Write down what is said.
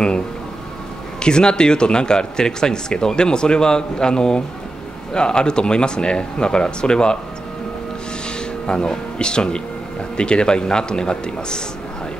絆っていうとなんか照れくさいんですけど、でもそれはあると思いますね。だからそれは一緒にやっていければいいなと願っています。はい。